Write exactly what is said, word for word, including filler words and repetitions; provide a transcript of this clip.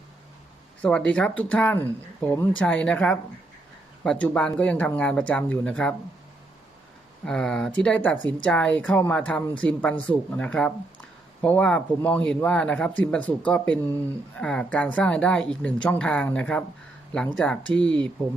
สวัสดีครับทุกท่าน ผมชัยนะครับ ปัจจุบันก็ยังทำงานประจำอยู่นะครับ ที่ได้ตัดสินใจเข้ามาทำซิมปันสุขนะครับ เพราะว่าผมมองเห็นว่านะครับซิมปันสุขก็เป็นการสร้างรายได้อีกหนึ่งช่องทางนะครับ หลังจากที่ผม